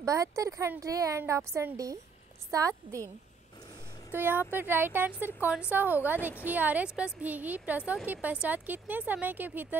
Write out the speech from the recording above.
72 घंटे and option D 7 दिन। तो यहाँ पर राइट आंसर कौन सा होगा? देखिए RH plus भी प्रसव के पश्चात कितने समय के भीतर